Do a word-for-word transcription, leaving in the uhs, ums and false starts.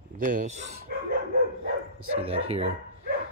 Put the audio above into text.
This, you see that here.